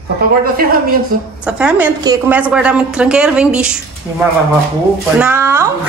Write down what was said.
Só pra guardar ferramentas, só. Só ferramenta, porque começa a guardar muito tranqueiro, vem bicho. E lavar roupa. Não.